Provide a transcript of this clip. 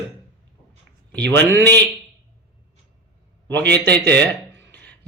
ఇవన్నీ ఒక ఎత్తు అయితే.